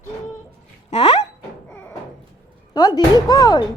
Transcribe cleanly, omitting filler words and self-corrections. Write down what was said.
হ্যাঁ, তোমার দিদি কই?